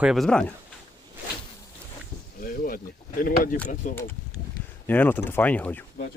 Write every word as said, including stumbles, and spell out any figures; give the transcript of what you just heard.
Ja bez brania. Ale ładnie. Ten ładnie pracował. Nie no, ten to fajnie chodził.